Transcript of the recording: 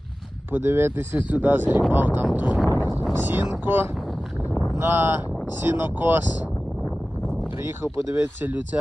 Подивитися сюди, згрібав там то сінко на сінокос. Приїхав подивитися люцерну.